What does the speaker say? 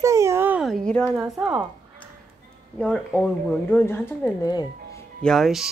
일어나서 어이구야, 일어난 지 한참 됐네. 10시.